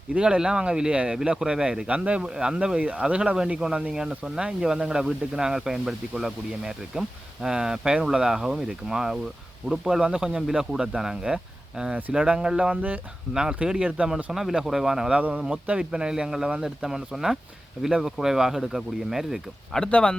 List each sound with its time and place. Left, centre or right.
0.1 s speech: right
1.9 s speech: right
3.6 s speech: centre
12.7 s speech: right
13.3 s speech: centre
14.3 s speech: centre
15.1 s speech: right; by 19.4 s centre
19.9 s speech: left